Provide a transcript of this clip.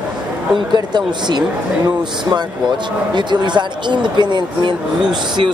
Um cartão SIM no smartwatch e utilizar independentemente do seu